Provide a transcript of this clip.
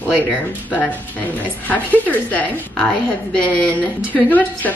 later. But anyways, happy Thursday. I have been doing a bunch of stuff.